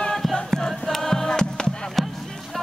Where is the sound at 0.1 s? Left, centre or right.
Centre; by 1.7 s left.